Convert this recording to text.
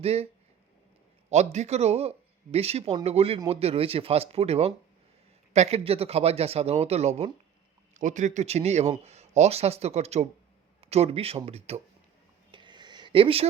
অর্ধেকেরও বেশি পণ্যগুলির মধ্যে রয়েছে ফাস্টফুড এবং প্যাকেটজাত খাবার, যা সাধারণত লবণ, অতিরিক্ত চিনি এবং অস্বাস্থ্যকর চর্বি সমৃদ্ধ। এ বিষয়ে।